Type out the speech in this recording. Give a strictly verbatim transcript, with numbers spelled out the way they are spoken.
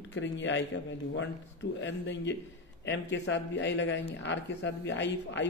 करेंगे आई का value one two N देंगे, एम के साथ भी आई लगाएंगे, आर के साथ भी आई, आई।